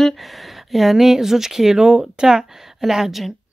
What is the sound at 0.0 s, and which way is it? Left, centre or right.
A woman's voice, centre.